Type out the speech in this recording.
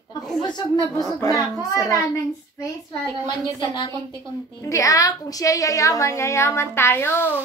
Ako busog na busog na ako. Wala nang space para Tikman nyo din ah, konti-konti. Hindi ah, kung siya yayaman, yayaman tayo.